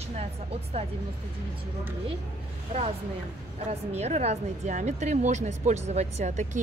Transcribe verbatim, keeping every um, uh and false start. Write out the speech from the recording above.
Начинается от ста девяноста девяти рублей. Разные размеры, разные диаметры. Можно использовать такие.